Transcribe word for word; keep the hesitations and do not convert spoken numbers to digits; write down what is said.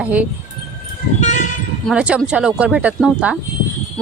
आहे. मला चमचा लवकर भेटत नव्हता.